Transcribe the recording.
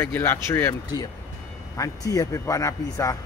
Regular 3M tape and tape it on a piece of